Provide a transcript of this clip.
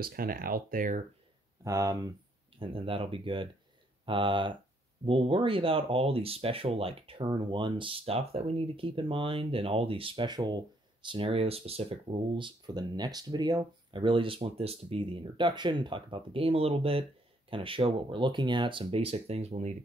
Just kind of out there, and that'll be good. We'll worry about all the special like turn one stuff that we need to keep in mind and all the special scenario specific rules for the next video. I really just want this to be the introduction, talk about the game a little bit, kind of show what we're looking at, some basic things we'll need to